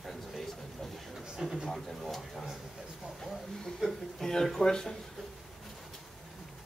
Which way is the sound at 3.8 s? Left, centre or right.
Centre.